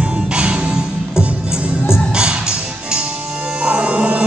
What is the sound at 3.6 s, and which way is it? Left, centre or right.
Music, right.